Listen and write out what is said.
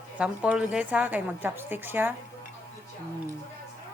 Sample, guys, ha, kay mag chopstick siya.